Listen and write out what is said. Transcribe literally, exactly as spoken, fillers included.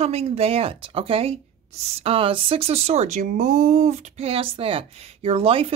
That, okay? Uh, Six of Swords, you moved past that. Your life